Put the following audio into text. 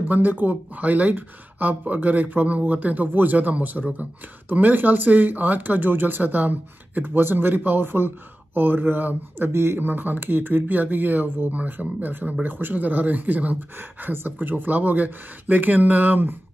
बंदे को हाईलाइट आप अगर एक प्रॉब्लम को करते हैं तो वो ज़्यादा मुअस्सर होगा। तो मेरे ख्याल से आज का जो जलसा था, it wasn't very powerful। और अभी इमरान खान की ट्वीट भी आ गई है, वो मेरे ख्याल में बड़े खुश नज़र आ रहे हैं कि जनाब सब कुछ वो फ्लॉप हो गया, लेकिन।